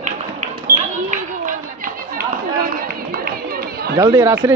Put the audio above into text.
जल्दी राजश्री।